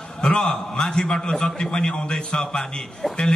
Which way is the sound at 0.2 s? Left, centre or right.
Left.